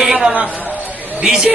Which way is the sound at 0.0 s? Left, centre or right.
Centre.